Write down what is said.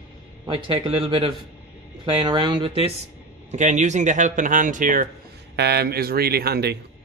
Might take a little bit of playing around with this. Again, using the helping hand here is really handy.